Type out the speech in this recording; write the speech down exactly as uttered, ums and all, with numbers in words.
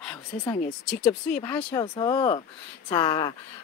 아유, 세상에 직접 수입하셔서 자.